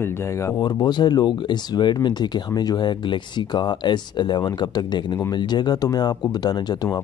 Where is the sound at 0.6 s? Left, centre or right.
Left.